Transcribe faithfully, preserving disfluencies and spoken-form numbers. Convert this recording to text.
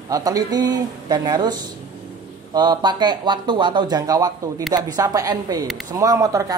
uh, teliti dan harus uh, pakai waktu atau jangka waktu, tidak bisa P N P. Semua motor.